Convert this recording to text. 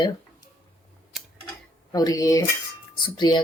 ಅವರಿಗೆ ಸುಪ್ರಿಯಾ.